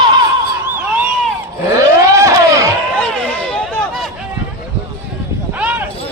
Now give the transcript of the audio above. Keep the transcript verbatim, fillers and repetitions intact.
ఏయ్!